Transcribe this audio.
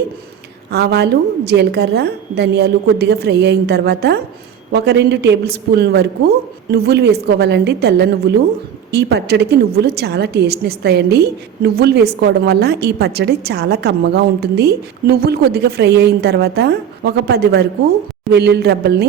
ఆవాలు, జీలకర్ర, ధనియాలు కొద్దిగా ఫ్రై అయిన తర్వాత ఒక 2 టేబుల్ స్పూన్ల వరకు నువ్వులు వేసుకోవాలండి. తెల్ల నువ్వులు. ఈ పచ్చడికి నువ్వులు చాలా టేస్ట్ని ఇస్తాయండి. నువ్వులు వేసుకోవడం వల్ల ఈ పచ్చడి చాలా కమ్మగా ఉంటుంది. నువ్వులు కొద్దిగా ఫ్రై అయిన తర్వాత ఒక 10 వరకు వెల్లుల్లి రబ్బల్ని